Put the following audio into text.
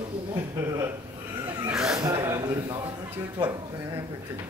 Nó chưa chuẩn cho nên em phải chỉnh.